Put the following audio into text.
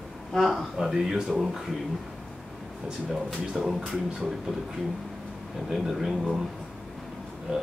They use their own cream. Let's sit down. They use their own cream, so they put the cream, and then the ringworm.